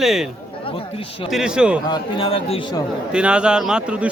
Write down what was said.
3200। 3000, 3200। 3000 মাত্র।